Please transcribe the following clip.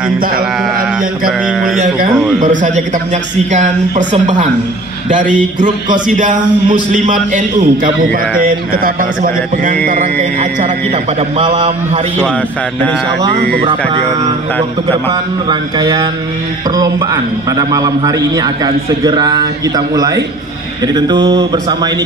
Cinta Al-Quran yang kami muliakan, baru saja kita menyaksikan persembahan dari grup Qasidah Muslimat NU Kabupaten Ketapang sebagai pengantar rangkaian acara kita pada malam hari ini. Dan insya Allah beberapa waktu ke depan rangkaian perlombaan pada malam hari ini akan segera kita mulai. Jadi tentu bersama ini.